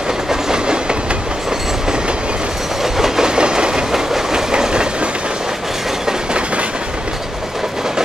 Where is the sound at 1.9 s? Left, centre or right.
Right.